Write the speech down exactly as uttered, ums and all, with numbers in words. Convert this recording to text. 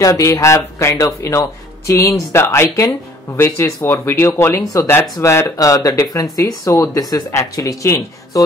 They have kind of, you know, changed the icon, which is for video calling. So that's where uh, the difference is. So this is actually changed. So